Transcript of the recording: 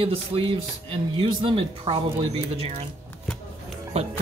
The sleeves and use them, it'd probably be the Jiren. But